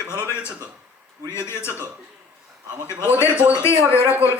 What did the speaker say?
ভালো লেগেছে তো? উড়িয়ে দিয়েছে তো? আমাকে ভালো লেগেছে তো? ওদের বলতেই হবে, ওরা।